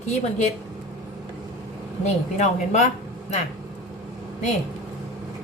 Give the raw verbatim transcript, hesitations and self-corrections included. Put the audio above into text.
ที่มันเฮ็ด นี่พี่น้องเห็นบ่น่ะ นี่